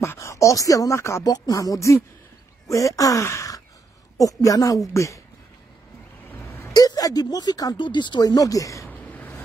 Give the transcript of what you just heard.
Ọ si ẹmwẹ na ka bọ kpanmwẹ odin. Wẹ, ah, okpia na ru gbe. If Eddie Murphy can do this to Enogie,